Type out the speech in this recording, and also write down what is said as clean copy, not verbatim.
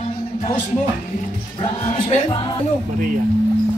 Post mo. Post ba yan? Ano? Maria.